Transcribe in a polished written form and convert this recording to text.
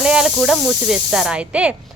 ఆలయాలు కూడా మూసివేస్తారా అయితే?